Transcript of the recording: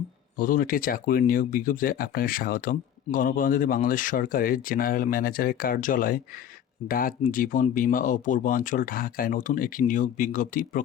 নতুন একটি চাকুরির নিয়োগ বিজ্ঞপ্তিতে আপনাকে স্বাগতম। গণপ্রজাতন্ত্রী বাংলাদেশ সরকারের জেনারেল ম্যানেজারের কার্যালয়, ডাক, জীবন বীমা ও পূর্বাঞ্চল, ঢাকায় নতুন একটি নিয়োগ বিজ্ঞপ্তি।